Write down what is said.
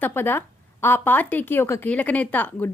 తప్పదా? ఆ పార్టీకి ఒక కీలక నేత గుడ్.